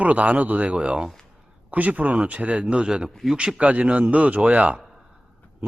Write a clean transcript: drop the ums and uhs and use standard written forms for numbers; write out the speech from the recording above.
다 넣어도 되고요. 90%는 최대 넣어줘야 되고 60까지는 넣어줘야.